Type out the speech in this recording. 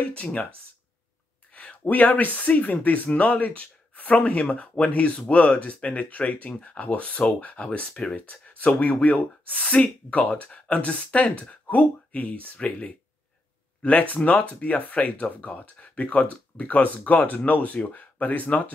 Us. We are receiving this knowledge from Him when His word is penetrating our soul, our spirit. So we will see God, understand who He is really. Let's not be afraid of God, because God knows you, but He's not